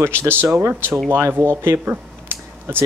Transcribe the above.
Switch this over to live wallpaper. Let's see.